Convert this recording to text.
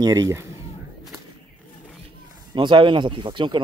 Cañería. No saben la satisfacción que nos